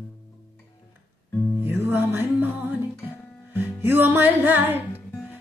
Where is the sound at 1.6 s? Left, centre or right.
Right.